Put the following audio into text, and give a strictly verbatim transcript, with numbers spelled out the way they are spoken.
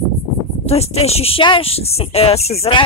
То есть ты ощущаешь с, э, с Израилем.